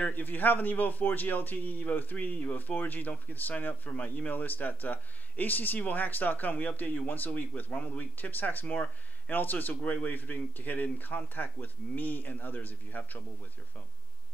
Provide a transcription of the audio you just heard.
If you have an Evo 4G LTE, Evo 3, Evo 4G, don't forget to sign up for my email list at htcevohacks.com. We update you once a week with ROM of the Week, tips, hacks, more. And also, it's a great way for you to get in contact with me and others if you have trouble with your phone.